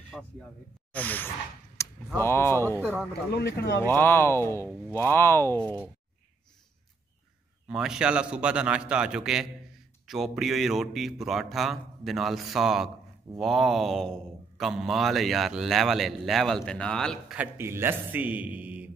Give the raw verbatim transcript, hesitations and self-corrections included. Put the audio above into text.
Wow wow wow, माशाअल्लाह सुबह दा नाश्ता आ चुके, चोपड़ी हुई रोटी, पराठा दे नाल साग। वाओ कमाल है यार, लेवल है लेवल ते नाल खट्टी लस्सी।